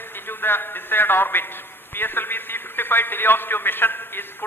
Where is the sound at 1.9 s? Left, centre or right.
Left.